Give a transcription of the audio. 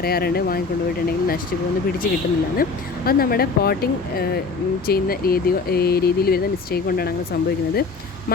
പറയാറുണ്ട് വാങ്ങിക്കൊണ്ട് പോയിട്ടുണ്ടെങ്കിൽ നശിച്ചു പോകുന്നു, പിടിച്ച് കിട്ടുന്നില്ലെന്ന്. അത് നമ്മുടെ പോട്ടിങ് ചെയ്യുന്ന രീതിയിൽ വരുന്ന മിസ്റ്റേക്ക് കൊണ്ടാണ് അങ്ങനെ സംഭവിക്കുന്നത്.